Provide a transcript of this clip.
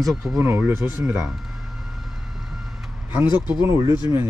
방석 부분을 올려줬습니다. 방석 부분을 올려주면.